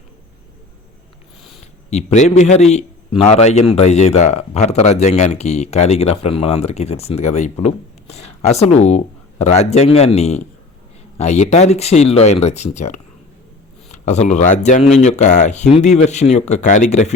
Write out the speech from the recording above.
ఈ ప్రేమ్ బిహారీ నారాయణ్ రైజాదా భారత రాజ్యాంగానికి కాలిగ్రాఫర్ అని మనందరికీ తెలిసింది కదా. ఇప్పుడు అసలు రాజ్యాంగాన్ని ఇటాలిక్ శైలిలో ఆయన రచించారు. అసలు రాజ్యాంగం యొక్క హిందీ వెర్షన్ యొక్క కాలిగ్రఫీ.